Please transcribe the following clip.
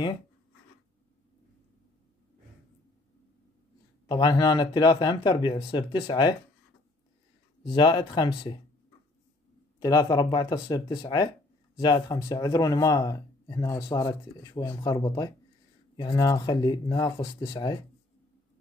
طبعا هنا الثلاثة هم تربيع تصير 9 زائد 5، 3 ربعتها تصير 9 زائد 5. عذروني ما هنا صارت شوية مخربطة، يعني أخلي ناقص 9.